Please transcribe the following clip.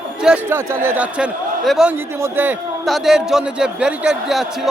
চেষ্টা চালিয়ে যাচ্ছেন এবং ইতিমধ্যে তাদের জন্য যে ব্যারিকেড দেওয়া ছিল।